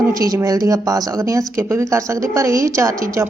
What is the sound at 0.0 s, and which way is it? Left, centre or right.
A woman's voice, right.